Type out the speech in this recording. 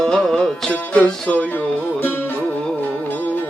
çıktı soyundu.